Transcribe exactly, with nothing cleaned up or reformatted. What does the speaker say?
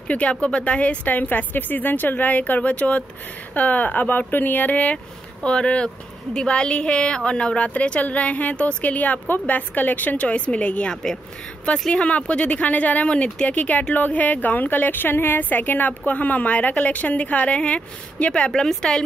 क्योंकि आपको पता है इस time festive season चल रहा है, करवा चौथ about to near है और दिवाली है और नवरात्रे चल रहे हैं, तो उसके लिए आपको best collection choice मिलेगी यहाँ पे। फर्स्टली हम आपको जो दिखाने जा रहे हैं वो नित्या की कैटलॉग है, गाउन कलेक्शन है। सेकंड आपको हम अमायरा कलेक्शन दिखा रहे हैं, ये पेप्लम स्टाइल।